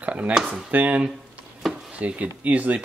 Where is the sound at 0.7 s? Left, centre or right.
Right.